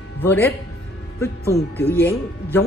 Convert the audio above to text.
Vedette với phần kiểu dáng giống.